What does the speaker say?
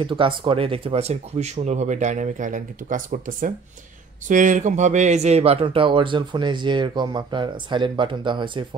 কিন্তু কাজ করে, দেখতে পাচ্ছেন খুবই সুন্দরভাবে ডাইনামিক আইল্যান্ড কিন্তু কাজ করতেছে। সো এরকমভাবে এই যে বাটনটা অরিজিনাল ফোনে যে এরকম আপনার সাইলেন্ট বাটন দেওয়া হয়েছে।